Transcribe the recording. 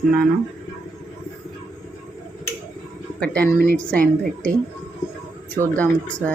ఒక 10 మినిట్స్ అయింది పెట్టి చూద్దాం ఒకసారి.